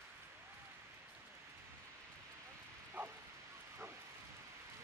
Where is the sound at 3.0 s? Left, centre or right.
Right.